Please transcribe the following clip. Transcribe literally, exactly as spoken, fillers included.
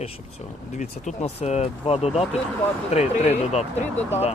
Щоб цього. Дивіться, тут у нас е, два додатки. Тут два, Три, три додатки. Три додатки. Да.